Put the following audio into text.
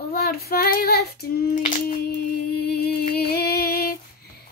A lot of fight left in me.